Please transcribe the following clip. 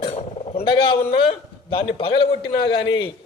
కుండగా ఉన్నా దాన్ని పగలగొట్టినా కానీ.